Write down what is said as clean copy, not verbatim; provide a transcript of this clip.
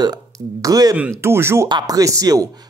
Malgre m toujou apresye w.